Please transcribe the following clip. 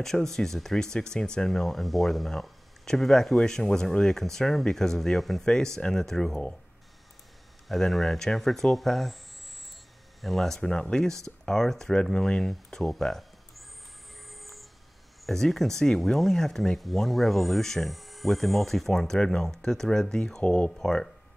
I chose to use a 3/16 end mill and bore them out. Chip evacuation wasn't really a concern because of the open face and the through hole. I then ran a chamfer toolpath, and last but not least, our thread milling toolpath. As you can see, we only have to make one revolution with the multiform thread mill to thread the whole part.